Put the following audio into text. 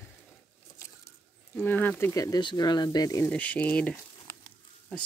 I'm gonna have to get this girl a bed in the shade. A